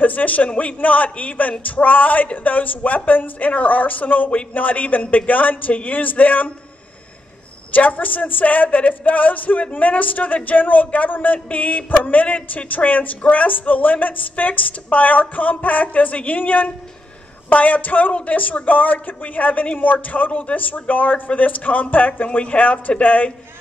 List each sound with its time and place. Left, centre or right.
0.0 s a man's voice: left
7.7 s speech: left